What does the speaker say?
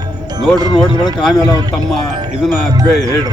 ನೋಡ್ರು. ನೋಡಿದ ಬಳಿಕ ಆಮೇಲೆ ಅವ್ರು ತಮ್ಮ ಇದನ್ನ ಹೇಳ್ರು.